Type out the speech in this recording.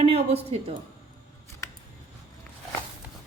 অবস্থিত।